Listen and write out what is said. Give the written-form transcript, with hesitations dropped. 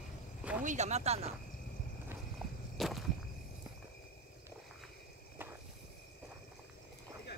王威踮遐等啊。